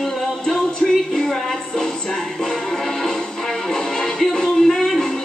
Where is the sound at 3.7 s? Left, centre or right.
Centre.